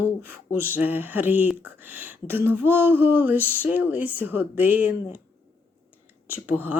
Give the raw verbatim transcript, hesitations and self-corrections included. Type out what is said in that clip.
Уже рік, до нового лишились години. Чи погано?